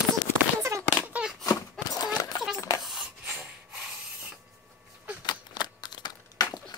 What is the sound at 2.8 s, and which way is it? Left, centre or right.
Rub, centre.